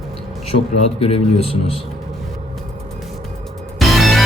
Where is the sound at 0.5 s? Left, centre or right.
Left.